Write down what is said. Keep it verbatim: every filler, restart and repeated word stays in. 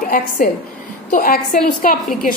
Excel. तो Excel उसका application.